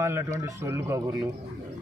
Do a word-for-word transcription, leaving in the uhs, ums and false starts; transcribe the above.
సొల్లు కబుర్లు.